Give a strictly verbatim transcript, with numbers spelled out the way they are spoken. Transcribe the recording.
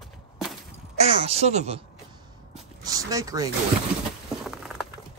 Ah, son of a snake wrangler.